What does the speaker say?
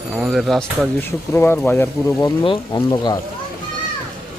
আমাদের রাস্তা যে শুক্রবার, বাজার পুরো বন্ধ, অন্ধকার।